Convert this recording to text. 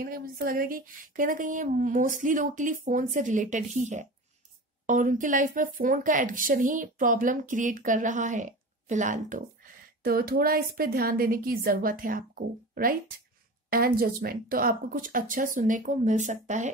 ना कहीं मुझे ऐसा लग रहा है कि कहीं ना कहीं ये मोस्टली लोगों के लिए फ़ोन से रिलेटेड ही है और उनकी लाइफ में फ़ोन का एडिक्शन ही प्रॉब्लम क्रिएट कर रहा है फिलहाल। तो थोड़ा इस पे ध्यान देने की ज़रूरत है आपको, right. And judgement, तो आपको कुछ अच्छा सुनने को मिल सकता है।